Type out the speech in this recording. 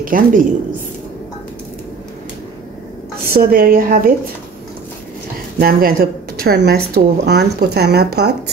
Can be used. So there you have it. Now I'm going to turn my stove on, put on my pot.